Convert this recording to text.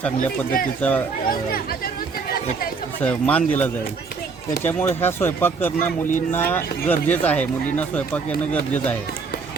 चांगल्या पद्धतीचा एक मान दिला जाईल. त्याच्यामुळे ह्या स्वयंपाक करणं मुलींना गरजेचं आहे. मुलींना स्वयंपाक येणं गरजेचं आहे.